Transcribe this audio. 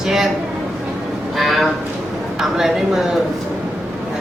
เช่น ทำอะไรด้วยมือ